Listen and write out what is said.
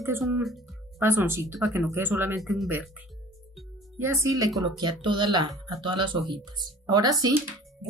Este es un pasoncito para que no quede solamente un verde. Y así le coloqué a todas las hojitas. Ahora sí,